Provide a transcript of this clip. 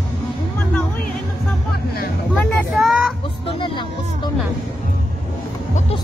Human na, uy, ay nagsama na. Manado. Gusto na lang, gusto na. Utos.